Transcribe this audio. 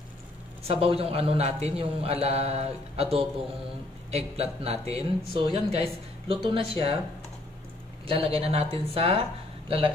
Sabaw yung ano natin, yung ala adobong eggplant natin. So yan guys, luto na siya. Ilalagay na natin sa